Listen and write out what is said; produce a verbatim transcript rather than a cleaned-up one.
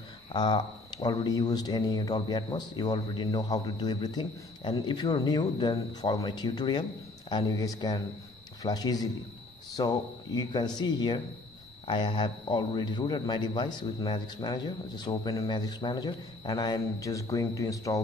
uh, already used any Dolby Atmos, you already know how to do everything. And if you're new, then follow my tutorial and you guys can flash easily. So you can see here I have already rooted my device with Magisk Manager. I just open Magisk Manager and I am just going to install.